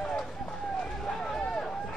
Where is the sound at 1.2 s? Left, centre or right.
Centre.